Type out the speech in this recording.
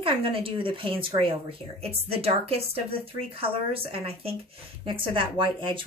I'm going to do the Payne's Gray over here. It's the darkest of the three colors, and I think next to that white edge